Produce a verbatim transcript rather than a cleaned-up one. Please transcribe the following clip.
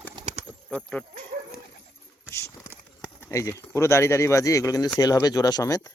টট টট। এই যে পুরো দাঁড়িয়ে দাঁড়িয়ে বাজি, এগুলো কিন্তু সেল হবে জোড়া সমেত।